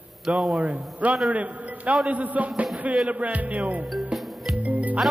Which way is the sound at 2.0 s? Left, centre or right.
Right.